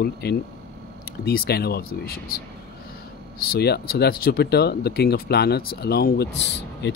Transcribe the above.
In these kind of observations. So yeah, so that's Jupiter, the king of planets, along with its